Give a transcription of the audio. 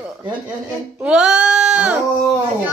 In. Wow! Oh.